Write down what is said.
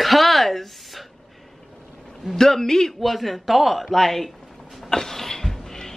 'Cause the meat wasn't thawed. Like,